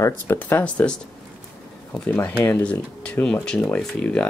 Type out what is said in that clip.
But the fastest. Hopefully my hand isn't too much in the way for you guys.